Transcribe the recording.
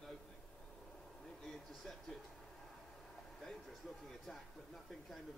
Opening. Neatly intercepted. Dangerous looking attack, but nothing came of it.